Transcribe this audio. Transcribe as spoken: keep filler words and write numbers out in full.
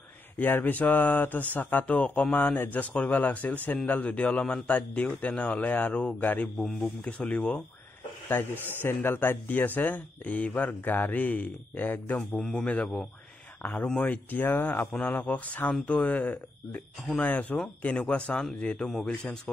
ইয়াৰ পিছত চাকাটো অকণমান এডজাষ্ট কৰিব লাগিছিল। চেইনডাল যদি অলপমান টাইট দিওঁ, তেনেহ'লে আৰু গাড়ী বুম বুমকৈ চলিব। টাইট চেইনডাল টাইট দি আছে, এইবাৰ গাড়ী একদম বুম বুমে যাব। আৰু মই এতিয়া আপোনালোকক চাউণ্ডটো শুনাই আছোঁ, কেনেকুৱা চাউণ্ড, যিহেতু মবিল চেঞ্জ।